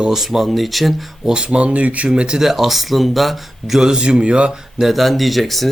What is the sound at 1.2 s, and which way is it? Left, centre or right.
Speech, right.